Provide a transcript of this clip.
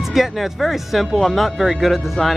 It's getting there. It's very simple. I'm not very good at designing.